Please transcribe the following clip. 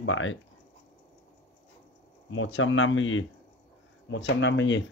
7 150.000, 150.000.